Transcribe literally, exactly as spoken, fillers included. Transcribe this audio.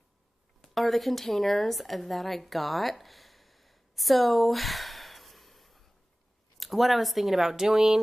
Are the containers that I got. So what I was thinking about doing.